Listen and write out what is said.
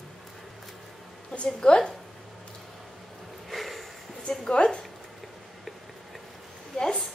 Is it good? Is it good? Yes?